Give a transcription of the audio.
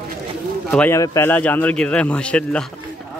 तो भाई यहाँ पे पहला जानवर गिर रहा है माशाल्लाह।